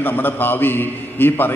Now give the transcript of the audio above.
നമ്മുടെ ഭാവി ഈ പറയുന്ന.